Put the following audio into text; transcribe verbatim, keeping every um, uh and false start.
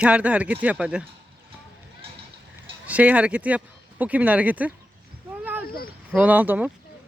Icardi hareketi yap hadi. Şey hareketi yap. Bu kimin hareketi? Ronaldo. Ronaldo mu?